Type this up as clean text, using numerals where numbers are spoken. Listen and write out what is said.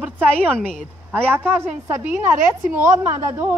Brca i on med. Ali ja kažem, Sabina, reci mu odmah da dođe.